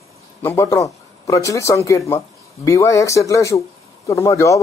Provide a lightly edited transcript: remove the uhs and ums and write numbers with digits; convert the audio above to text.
Number 3, પ્રચલિત સંકેતમાં BY x એટલે શું? તો તમારો જવાબ.